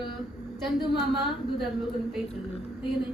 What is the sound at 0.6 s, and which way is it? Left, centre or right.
A man's voice, centre.